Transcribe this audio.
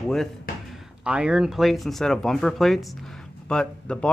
With iron plates instead of bumper plates, but the bar.